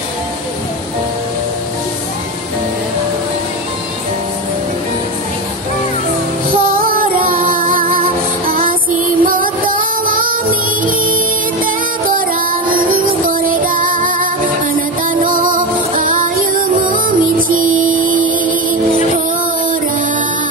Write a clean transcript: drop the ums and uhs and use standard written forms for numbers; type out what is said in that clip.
ほら足元を見てごらん、これがあなたの歩む道。ほら。